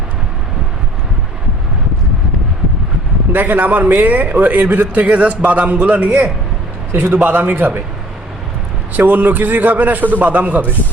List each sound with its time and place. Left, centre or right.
3.3 s a man's voice: right
5.1 s a man's voice: right
9.0 s a man's voice: right